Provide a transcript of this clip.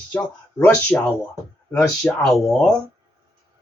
Rush hour, rush hour.